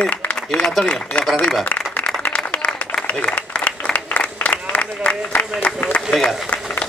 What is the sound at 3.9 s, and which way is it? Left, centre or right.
Applause, left.